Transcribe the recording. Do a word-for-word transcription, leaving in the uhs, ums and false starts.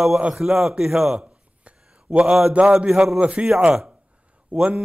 وأخلاقها وآدابها الرفيعة.